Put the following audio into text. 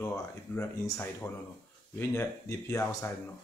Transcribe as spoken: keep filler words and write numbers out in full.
Door a ebira inside hɔ no no Wei nyɛ deɛ pia outside no.